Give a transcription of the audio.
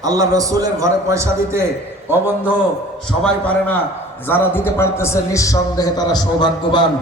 আল্লাহ রসুলের ঘরে পয়সা দিতে অবন্ধ সবাই পারে না, যারা দিতে পারতেছে নিঃসন্দেহে তারা সৌভাগ্যবান।